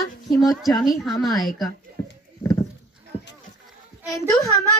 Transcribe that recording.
ქიმოჩ ჯამი ჰამა ეკა. ენდუ ჰამა.